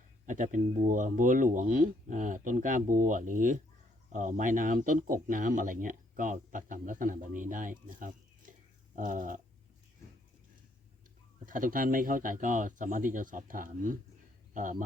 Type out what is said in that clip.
อาจจะเป็นบัวบัวหลวง ต้นกล้าบัวหรือ ไม้น้ำต้นกกน้ำอะไรเงี้ยก็ปักชำลักษณะแบบนี้ได้นะครับ ถ้าทุกท่านไม่เข้าใจก็สามารถที่จะสอบถาม มา